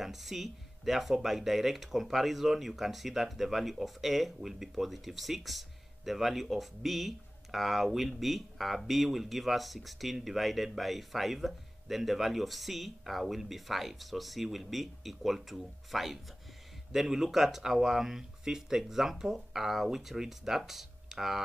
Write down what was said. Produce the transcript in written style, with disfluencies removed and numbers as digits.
And C. Therefore, by direct comparison, you can see that the value of A will be positive 6. The value of B will be, B will give us 16 divided by 5. Then the value of C will be 5. So C will be equal to 5. Then we look at our fifth example, which reads that